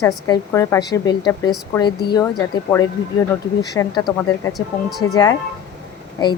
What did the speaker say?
Subscribe করে পাশের বেলটা প্রেস করে দিও, যাতে পরের ভিডিও নোটিফিকেশানটা তোমাদের কাছে পৌঁছে যায়। এই।